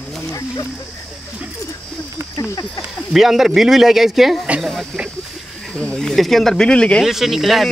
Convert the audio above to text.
भैया अंदर बिल है क्या इसके? इसके अंदर बिल है? बिल से निकला है।